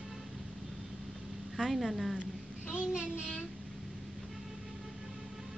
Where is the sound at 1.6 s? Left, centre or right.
Centre.